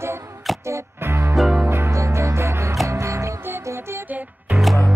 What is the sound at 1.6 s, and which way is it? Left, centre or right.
Music, right.